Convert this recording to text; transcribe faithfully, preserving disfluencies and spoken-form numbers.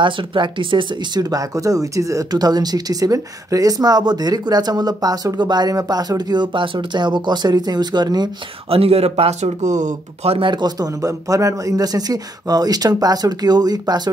Password practices issued भएको छ which is two thousand sixty seven। र यसमा अब धेरै कुरा छ, मतलब पासवर्डको बारेमा, पासवर्ड के हो, पासवर्ड चाहिँ अब कसरी चाहिँ युज गर्ने, अनि गएर पासवर्डको फर्मेट कस्तो हुनु, फर्मेटमा in the sense कि स्ट्रङ पासवर्ड के हो, विक पासवर्ड।